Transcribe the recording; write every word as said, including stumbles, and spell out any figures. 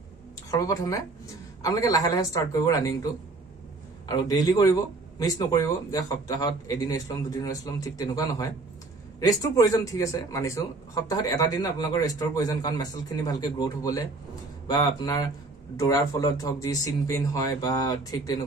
সৰ্বপ্ৰথমে আপোনালোকে লাহে লাহে ষ্টাৰ্ট কৰিব ৰানিংটো আৰু ডেইলি কৰিব, মিছ নকৰিব যে সপ্তাহত এদিন ৰেষ্ট ল'ম, দুদিন ৰেষ্ট ল'ম, ঠিক তেনেকুৱা নহয়। ৰেষ্টটোৰ প্ৰয়োজন ঠিক আছে, মানিছো। সপ্তাহত এটা দিন আপোনালোকৰ ৰেষ্টৰ প্ৰয়োজন, কাৰণ মাচলখিনি ভালকে গ্ৰ'থ হ'বলৈ বা আপোনাৰ দৌৰাৰ ফলত হওক যি চিন পেইন হয় বা ঠিক তেনেকুৱা।